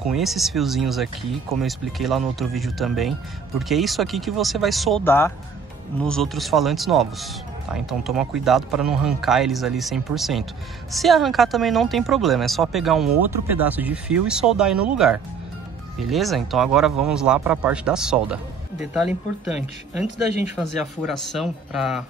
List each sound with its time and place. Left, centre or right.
0.0 s speech: centre
20.5 s speech: centre